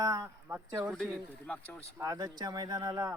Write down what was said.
मागच्या वर्षी मागच्या वर्षी आदतच्या मैदानाला.